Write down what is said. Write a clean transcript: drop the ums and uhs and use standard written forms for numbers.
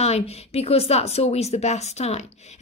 Because that's always the best time.